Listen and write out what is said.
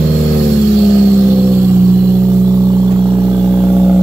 (no speech)